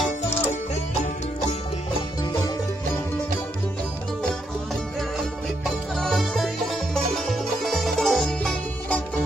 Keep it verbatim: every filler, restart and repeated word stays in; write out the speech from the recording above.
So